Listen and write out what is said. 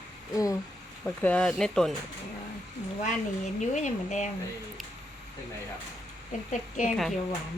บักเขือในต้น เมื่อวานนี่เห็นอยู่ยังเหมือนแดง จังไหนครับ เป็นตะแกรงเขียวหวาน